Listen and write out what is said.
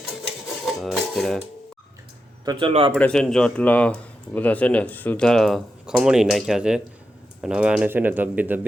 અત્યારે તો ચલો, આપણે છે ને જો આટલા બધા છે ને સુધારા ખમણી નાખ્યા છે અને હવે આને છે ને દબી દબી.